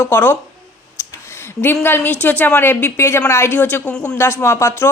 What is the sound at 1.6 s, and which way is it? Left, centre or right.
Speech, left.